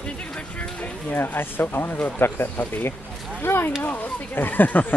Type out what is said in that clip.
Can you take a picture of me? Yeah, I want to go abduct that puppy. No, I know. Let's take it.